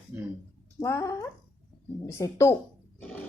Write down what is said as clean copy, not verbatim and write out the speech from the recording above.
ว้า ไปใส่ตู้